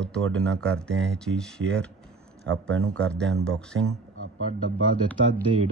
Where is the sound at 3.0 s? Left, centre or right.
Centre.